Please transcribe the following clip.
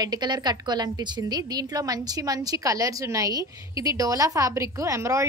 Red colour కట్టుకోవాలనిపించింది. దీంట్లో మంచి మంచి కలర్స్ ఉన్నాయి. ఇది డోలా ఫ్యాబ్రిక్, ఎమరాల్డ్.